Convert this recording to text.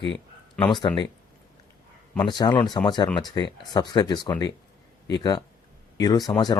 నమస్తే అండి. మన ఛానల్లోని సమాచారం నచ్చితే సబ్స్క్రైబ్ చేసుకోండి. ఇక ఈరోజు సమాచారం.